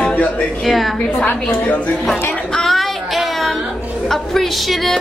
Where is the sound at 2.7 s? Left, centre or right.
Centre.